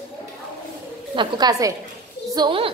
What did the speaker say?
Nào, Coca say. Dũng.